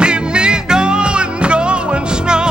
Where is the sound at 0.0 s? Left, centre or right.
Right.